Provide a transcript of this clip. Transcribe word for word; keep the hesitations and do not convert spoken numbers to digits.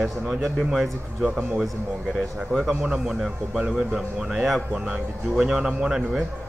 Na unajua demu hawezi kujua kama huwezi muongelesha. Kwa hiyo kama unamuona kwa mbali, wewe ndio unamuona, yeye hakuonangi juu wenye wanamuona ni we.